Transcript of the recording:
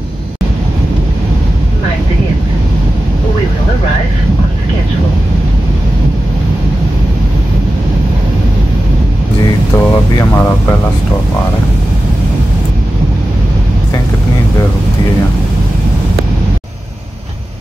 Mind the gap. We will arrive on schedule. जी तो अभी हमारा पहला स्टॉप आ रहा है, देखते हैं कितनी देर रुकती है यहाँ।